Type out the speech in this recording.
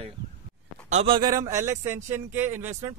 अब अगर हम एल एक्सटेंशन के इन्वेस्टमेंट।